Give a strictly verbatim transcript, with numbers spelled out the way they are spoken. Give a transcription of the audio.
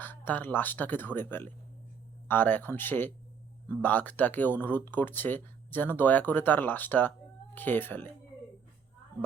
তার লাশটাকে ধরে ফেলে। আর এখন সে বাঘটাকে অনুরোধ করছে যেন দয়া করে তার লাশটা খেয়ে ফেলে।